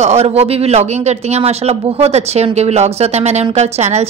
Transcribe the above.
और वो भी व्लॉगिंग करती हैं, माशाल्लाह बहुत अच्छे उनके व्लॉग्स होते हैं। मैंने उनका चैनल।